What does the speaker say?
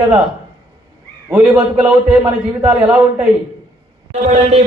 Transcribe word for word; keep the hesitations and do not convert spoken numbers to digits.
కదా. కూలి బతుకులు అవుతే మన జీవితాలు ఎలా ఉంటాయి? నిలబడండి.